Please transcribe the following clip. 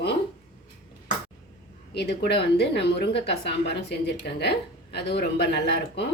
இது கூட வந்து நான் முருங்கைக்காய் சாம்பாரும் செஞ்சுருக்கேங்க. அதுவும் ரொம்ப நல்லாயிருக்கும்.